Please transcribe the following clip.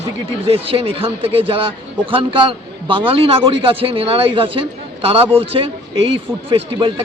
Executives এসছেন এখান থেকে, যারা ওখানকার বাঙালি নাগরিক আছেন, এনআরআইজ আছেন, তারা বলছে এই ফুড ফেস্টিভ্যালটা।